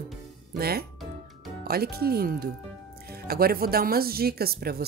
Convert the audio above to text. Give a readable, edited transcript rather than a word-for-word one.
né? Olha que lindo! Agora eu vou dar umas dicas para